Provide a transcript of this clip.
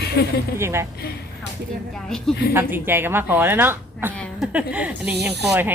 ที่จังได เขาจริงใจ ทำจริงใจก็มาขอแล้วเนาะ แม่น อันนี้ยังปล่อยให้